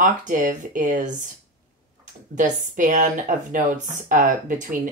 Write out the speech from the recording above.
Octave is the span of notes between